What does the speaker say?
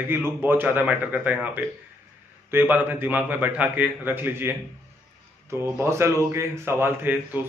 कि लुक बहुत ज़्यादा मैटर करता है यहाँ पे। तो ये बात अपने दिमाग में बैठा के रख लीजिए। तो बहुत सारे लोगों के सवाल थे, तो।